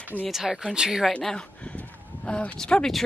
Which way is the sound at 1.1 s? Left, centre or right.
Centre.